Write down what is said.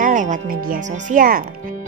lewat media sosial.